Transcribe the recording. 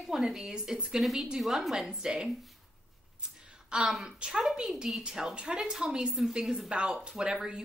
One of these. It's going to be due on Wednesday. Try to be detailed. Try to tell me some things about whatever you